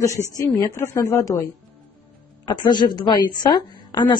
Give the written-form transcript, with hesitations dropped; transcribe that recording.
до 6 метров над водой. Отложив два яйца, она